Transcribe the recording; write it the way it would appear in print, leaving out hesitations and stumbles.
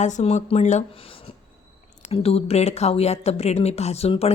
आज मग म्हणलं दूध ब्रेड खाऊयात, तर ब्रेड मी भाजून पण.